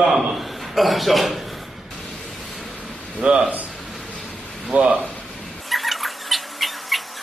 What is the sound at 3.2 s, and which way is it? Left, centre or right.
Speech, right.